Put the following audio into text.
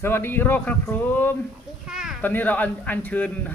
สวัสดีอีกรอบครับผม สวัสดีค่ะ ตอนนี้เราอัญเชิญ